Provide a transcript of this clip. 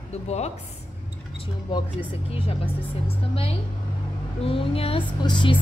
Do box. Tinha um box esse aqui, já abastecemos também. Unhas postiças.